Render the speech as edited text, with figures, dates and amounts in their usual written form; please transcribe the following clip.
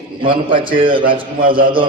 मनपाचे राजकुमार जाधव.